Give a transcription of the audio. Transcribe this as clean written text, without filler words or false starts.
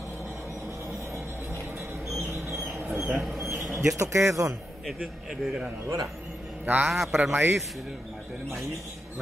Ahí está. ¿Y esto qué es, don? Este es desgranadora. Ah, para el maíz. Sí, para el maíz.